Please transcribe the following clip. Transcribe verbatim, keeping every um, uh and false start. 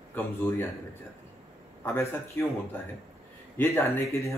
कमजोरी आने लग जाती है। अब ऐसा क्यों होता है, ये जानने के लिए हम।